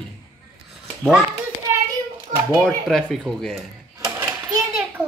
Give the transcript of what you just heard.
बहुत बहुत ट्रैफिक हो गया है। ये देखो।